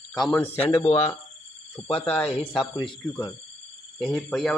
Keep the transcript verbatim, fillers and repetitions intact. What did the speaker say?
Common sand बोआ छुपाता है, यही सांप को रेस्क्यू कर, यही पर्यावरण।